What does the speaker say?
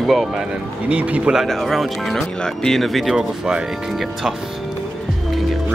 Well, man, and you need people like that around you, you know? Like being a videographer, it can get tough. It can get